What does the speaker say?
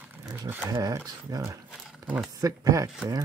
There's our packs. We got a kind of thick pack there.